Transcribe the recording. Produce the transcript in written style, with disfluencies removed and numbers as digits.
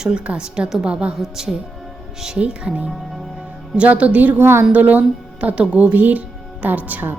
আসল কাজটা তো বাবা হচ্ছে সেইখানেই। যত দীর্ঘ আন্দোলন তত গভীর তার ছাপ।